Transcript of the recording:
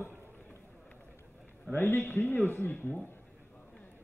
Voilà, il écrit, mais aussi il court.